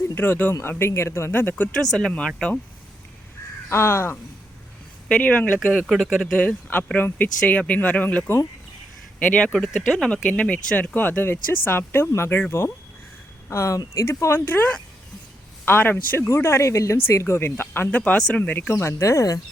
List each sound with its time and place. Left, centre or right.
0.1 s speech: left
1.8 s speech: centre
3.7 s speech: left
5.0 s speech: centre
6.0 s speech: centre
6.3 s speech: centre
10.1 s speech: centre; by 18.0 s left
18.0 s speech: centre
18.7 s speech: left